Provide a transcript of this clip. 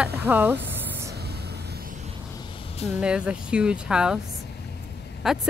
That house, and there's a huge house. That's